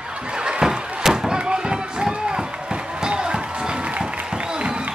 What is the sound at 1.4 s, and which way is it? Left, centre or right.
Run, right.